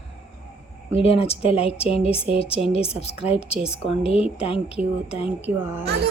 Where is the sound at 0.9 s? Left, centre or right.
Centre.